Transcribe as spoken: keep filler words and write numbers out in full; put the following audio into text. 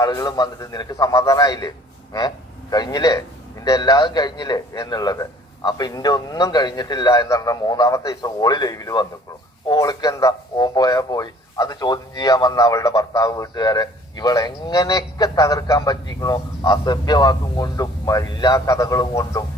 ആളുകളും വന്നിട്ട് നിനക്ക് സമാധാനായില്ലേ, ഏ കഴിഞ്ഞില്ലേ, നിന്റെ എല്ലാം കഴിഞ്ഞില്ലേ എന്നുള്ളത്. അപ്പൊ ഇന്റെ ഒന്നും കഴിഞ്ഞിട്ടില്ല എന്ന് പറഞ്ഞ മൂന്നാമത്തെ ദിവസം ഓള് ലൈവില് വന്നിക്കണു. ഓൾക്ക് എന്താ, ഓൻ പോയാ പോയി. അത് ചോദ്യം ചെയ്യാൻ വന്ന അവളുടെ ഭർത്താവ് വീട്ടുകാരെ ഇവളെങ്ങനെയൊക്കെ തകർക്കാൻ പറ്റിക്കണോ, അസഭ്യവാക്കും കൊണ്ടും എല്ലാ കഥകളും കൊണ്ടും.